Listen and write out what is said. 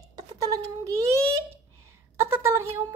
Ato talang imong gi. Ato talang.